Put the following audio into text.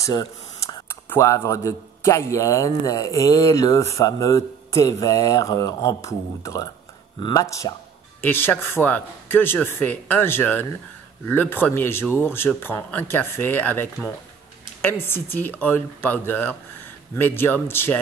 Poivre de Cayenne et le fameux thé vert en poudre, matcha. Et chaque fois que je fais un jeûne, le premier jour, je prends un café avec mon MCT Oil Powder Medium Chain.